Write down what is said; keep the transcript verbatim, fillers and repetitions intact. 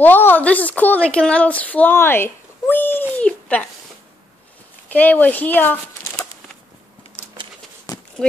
Whoa, this is cool. They can let us fly. Whee! Back. Okay, we're here. We're